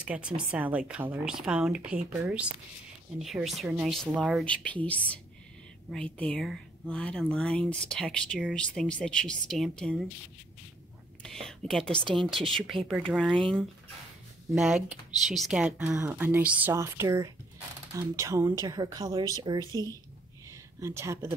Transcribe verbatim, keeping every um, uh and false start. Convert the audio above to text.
Got some solid colors, found papers, and here's her nice large piece right there. A lot of lines, textures, things that she stamped in. We got the stained tissue paper drying. Meg, she's got uh, a nice softer um, tone to her colors, earthy, on top of the